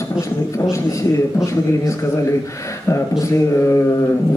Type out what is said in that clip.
В прошлой игре мне сказали после.